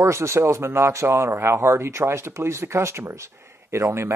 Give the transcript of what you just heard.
The salesman knocks on or how hard he tries to please the customers. It only